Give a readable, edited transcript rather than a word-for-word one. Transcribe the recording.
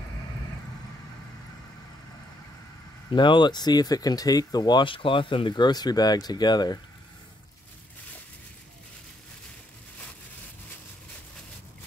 Now let's see if it can take the washcloth and the grocery bag together.